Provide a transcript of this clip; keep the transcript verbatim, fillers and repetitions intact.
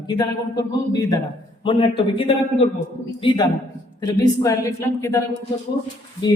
কি দ্বারা গুণ করব? বি দ্বারা। মনে রাখতে হবে, কি দ্বারা গুণ করবো? বি দ্বারা। তাহলে বি স্কোয়ার লিখলাম, কি দ্বারা গুণ করবো? বি।